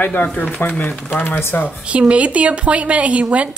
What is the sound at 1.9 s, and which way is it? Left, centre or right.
A woman's voice, right.